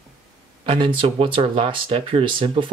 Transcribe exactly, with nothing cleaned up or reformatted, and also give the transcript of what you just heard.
And then so what's our last step here to simplify?